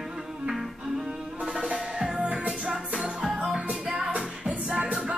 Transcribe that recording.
And when they try to hold me down, inside the